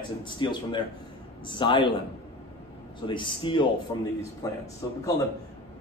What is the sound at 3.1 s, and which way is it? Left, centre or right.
Speech, centre.